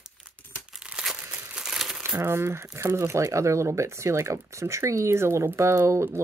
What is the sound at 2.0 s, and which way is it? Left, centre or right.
Speech, right.